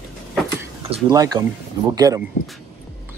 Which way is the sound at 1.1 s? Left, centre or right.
Centre.